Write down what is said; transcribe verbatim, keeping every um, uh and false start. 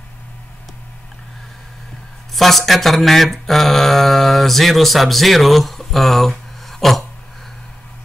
Fast Ethernet uh, zero sub zero. Uh, oh.